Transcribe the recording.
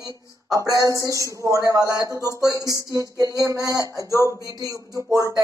अप्रैल से शुरू होने वाला है। तो दोस्तों इस चीज के लिए मैं जो बीटीयू जो।